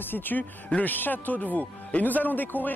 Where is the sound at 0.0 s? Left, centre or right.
Left.